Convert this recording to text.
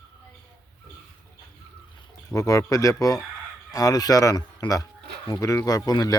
അപ്പോൾ കുഴപ്പമില്ല. അപ്പോൾ ആൾ ഉഷാറാണ് കണ്ടാ, മൂപ്പര് കുഴപ്പമൊന്നുമില്ല.